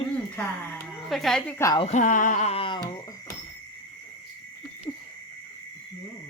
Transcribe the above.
ข่าว ไปขายที่ขาวข้าว